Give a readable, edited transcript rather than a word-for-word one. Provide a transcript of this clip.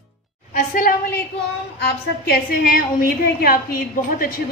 अस्सलाम वालेकुम, आप सब कैसे हैं? उम्मीद है कि आपकी ईद बहुत अच्छी।